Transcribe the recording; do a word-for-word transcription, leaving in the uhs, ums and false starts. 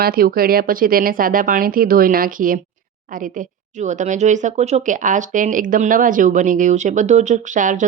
માંથી ઉખેડ્યા પછી તેને સાદા પાણીથી ધોઈ નાખીએ. આ રીતે જુઓ, તમે જોઈ શકો છો કે આ સ્ટેન્ડ એકદમ નવા જેવું બની ગયું છે. બધો જ ક્ષાર.